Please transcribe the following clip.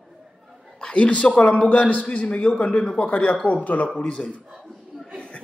Ili soko la Mbugani siku hizi imegeuka ndio imekuwa Kariakoo, mtu anakuuliza hivyo.